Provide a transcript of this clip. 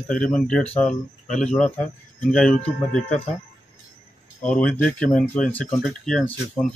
तकरीबन 1.5 साल पहले जुड़ा था। इनका यूट्यूब में देखता था और वही देख के मैं इनसे कांटेक्ट किया, इनसे फ़ोन।